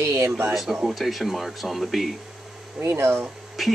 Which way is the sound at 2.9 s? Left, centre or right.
Right.